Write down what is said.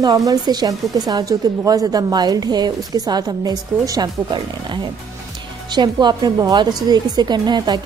Normal से shampoo के साथ जो कि बहुत ज़्यादा माइल्ड है उसके साथ हमने इसको शैम्पू कर लेना है। शैम्पू आपने बहुत अच्छे तरीके से करना है ताकि।